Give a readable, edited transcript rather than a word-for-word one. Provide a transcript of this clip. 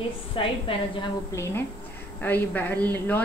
Side panel जो है वो प्लेन है। ये लॉन।